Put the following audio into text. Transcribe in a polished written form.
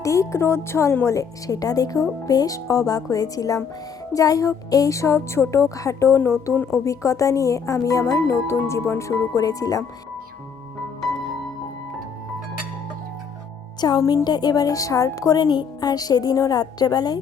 দিক রোদ ঝলমলে, সেটা দেখেও বেশ অবাক হয়েছিলাম। যাই হোক, এই সব ছোটোখাটো নতুন অভিজ্ঞতা নিয়ে আমি আমার নতুন জীবন শুরু করেছিলাম। চাউমিনটা এবারে সার্ভ করে নিই, আর সেদিনও রাত্রেবেলায়।